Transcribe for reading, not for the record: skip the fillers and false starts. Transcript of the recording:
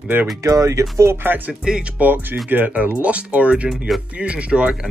There we go. You get 4 packs in each box. You get a Lost Origin, you get a Fusion Strike, a